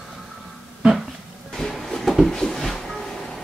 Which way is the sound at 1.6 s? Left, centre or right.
Centre.